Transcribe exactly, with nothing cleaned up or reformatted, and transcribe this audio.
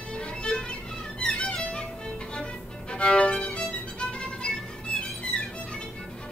(no speech)